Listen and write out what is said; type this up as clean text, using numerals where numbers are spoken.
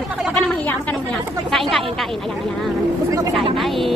Huwag ka nang mahiya, huwag ka nang mahiya. Kain, kain, kain. Ayan, ayan. Kain, kain.